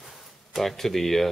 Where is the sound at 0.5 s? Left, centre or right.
Centre.